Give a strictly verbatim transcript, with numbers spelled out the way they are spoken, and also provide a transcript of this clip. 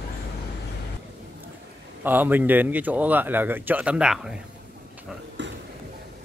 Ờ, mình đến cái chỗ gọi là chợ Tam Đảo này.